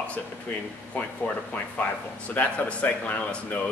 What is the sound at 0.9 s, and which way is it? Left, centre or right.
Speech, left.